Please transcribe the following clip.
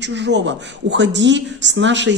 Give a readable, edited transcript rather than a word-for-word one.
Чужого. Уходи с нашей.